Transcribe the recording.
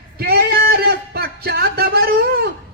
KRS ಪಕ್ಷದವರು.